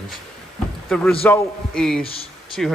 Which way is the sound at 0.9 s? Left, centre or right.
Centre.